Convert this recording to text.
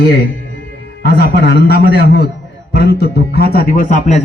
आज आपण आनंदामध्ये आहोत, परंतु दुःखाचा दिवस आपल्या.